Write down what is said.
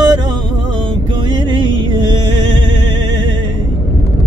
Koyri.